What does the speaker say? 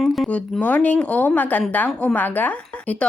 Good morning o magandang umaga. Ito.